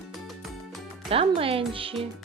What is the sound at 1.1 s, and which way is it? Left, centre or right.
Music, right.